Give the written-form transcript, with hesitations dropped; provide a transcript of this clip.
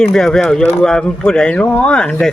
ยินแว่วๆ อยู่ว่าผู้ใดน้อได้